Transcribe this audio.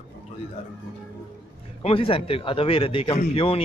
Appunto di dare un contributo. Come si sente ad avere dei campioni?